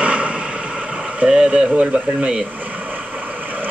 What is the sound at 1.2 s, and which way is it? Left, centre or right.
Speech, right.